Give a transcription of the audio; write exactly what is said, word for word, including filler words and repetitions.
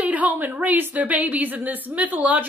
Stayed home and raised their babies in this mythological